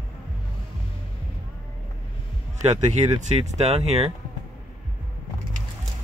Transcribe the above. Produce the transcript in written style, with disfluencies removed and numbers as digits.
It's got the heated seats down here.